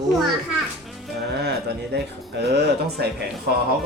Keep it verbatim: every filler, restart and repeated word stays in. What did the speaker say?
หัวค่ะ อ่าตอนนี้ได้เออต้องใส่แผงคอเขา